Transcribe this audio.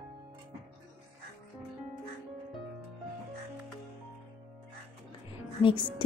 Next.